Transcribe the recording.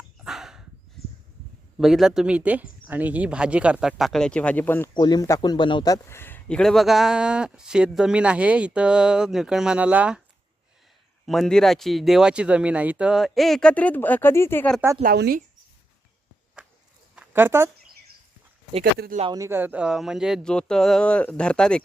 बघितला तुम्ही इथे. आणि ही भाजी करतात, टाकळ्याची भाजी पण कोलिम टाकून बनवतात. इकडे बघा, शेत जमीन आहे. इथं निळकंठ म्हणाला मंदिराची, देवाची जमीन आहे इथं. एकत्रित कधी ते करतात, लावणी करतात एकत्रित लावणी करत, म्हणजे जोत धरतात.